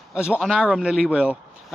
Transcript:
as what an arum lily will.